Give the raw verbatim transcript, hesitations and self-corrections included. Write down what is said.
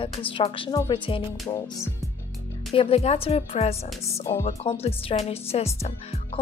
Construction of retaining walls. The obligatory presence of a complex drainage system.